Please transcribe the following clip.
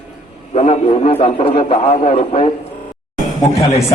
जनक योजनेअंतर्गत 10,000 रुपये. मुख्यालय.